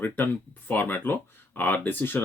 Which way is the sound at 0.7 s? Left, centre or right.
Left.